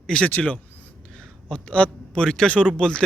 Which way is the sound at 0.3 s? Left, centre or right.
Left.